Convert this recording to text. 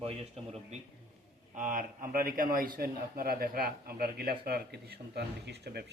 বয়োজ্যেষ্ঠ মুরব্বী। আর আমরা এখানে আইসেন, আপনারা দেখরা আমরা গিলাসরার কৃতি সন্তান, বিশিষ্ট ব্যবসায়ী।